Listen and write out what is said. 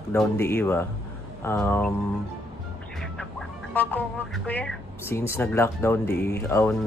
Lockdown di ba? Since nag-lockdown di, awn.